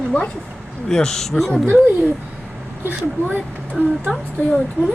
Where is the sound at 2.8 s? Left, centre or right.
Right.